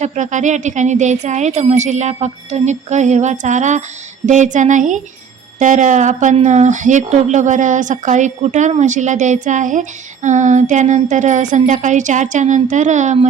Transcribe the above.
प्रकारे या ठिकाणी द्यायचा आहे. तर म्हशीला फक्त निक्कळ हिरवा चारा द्यायचा नाही, तर आपण एक टोपलंभर सकाळी कुटार म्हशीला द्यायचा आहे. त्यानंतर संध्याकाळी 4च्या नंतर.